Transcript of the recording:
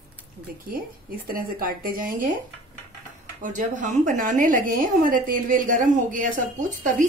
देखिए इस तरह से काटते जाएंगे और जब हम बनाने लगे, हमारा तेल वेल गर्म हो गया सब कुछ, तभी।